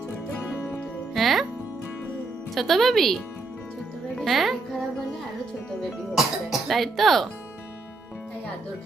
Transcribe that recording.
হ্যাঁ, ছোট বেবি। ছোট বেবি। হ্যাঁ? শরীর খারাপ হলে আরো ছোট বেবি হয়ে যায়। তাই তো। তাই আদর।